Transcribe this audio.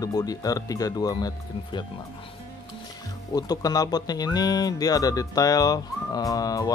Body R32 made in Vietnam. Untuk knalpotnya ini dia ada detail.